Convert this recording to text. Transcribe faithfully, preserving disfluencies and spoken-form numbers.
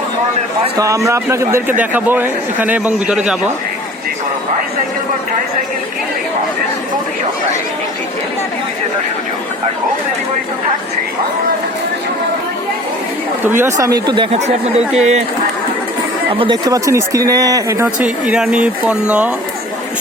তো আমরা আপনাদেরকে দেখাবো এখানে এবং ভিতরে যাব। যে কোনো বাইসাইকেল বা ট্রাইসাইকেল কিনলেই পাবেন প্রতি সপ্তাহে একটি এলইডি টিভি জেতার সুযোগ, আর হোম ডেলিভারি তো থাকছেই। তো ভিউয়ার্স, আমি একটু দেখাচ্ছি আপনাদেরকে। আপনারা দেখতে পাচ্ছেন স্ক্রিনে, এটা হচ্ছে ইরানি পণ্য।